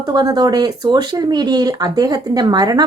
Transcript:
വന്നതോടെ സോഷ്യൽ മീഡിയയിൽ അദ്ദേഹത്തിന്റെ മരണ